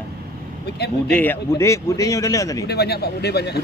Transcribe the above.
Weekend, Bude ya, budenya udah lihat tadi. Bude banyak, Pak, bude banyak.